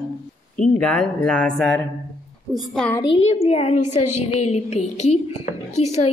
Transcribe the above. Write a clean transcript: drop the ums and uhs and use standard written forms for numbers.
In Gal Lazar. V stari Ljubljani so živeli peki, ki so.